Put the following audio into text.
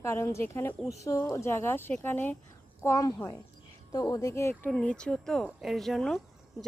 কারণ যেখানে উঁচু জায়গা সেখানে কম হয়, তো ওদিকে একটু নিচু, তো এর জন্য।